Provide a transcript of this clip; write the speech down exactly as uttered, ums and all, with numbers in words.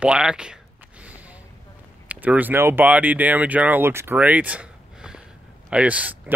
Black. There is no body damage on it. It looks great. I just